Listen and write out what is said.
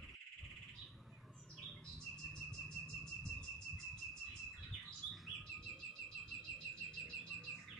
(no speech)